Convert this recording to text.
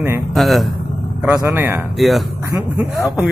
Heeh. Krasane ya. Iya. Apa?